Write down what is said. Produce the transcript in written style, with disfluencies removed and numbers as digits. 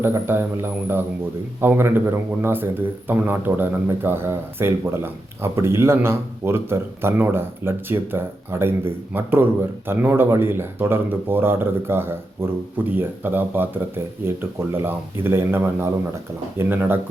கட்டாயம் எல்லாம் உண்டாகும் போது அவங்க ரெண்டு பேரும் ஒன்றா சேர்ந்து தமிழ்நாட்டோட நன்மைக்காக செயல்படலாம். அப்படி இல்லைன்னா ஒருத்தர் தன்னோட லட்சியத்தை அடைந்து மற்றொருவர் தன்னோட வழியில தொடர்ந்து போராடுறதுக்காக ஒரு புதிய கதாபாத்திரத்தை ஏற்றுக்கொள்ளலாம். இதுல என்ன வேணாலும் நடக்கலாம். என்ன நடக்கும்?